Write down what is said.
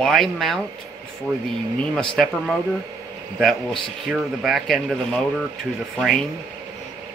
Y mount for the NEMA stepper motor that will secure the back end of the motor to the frame.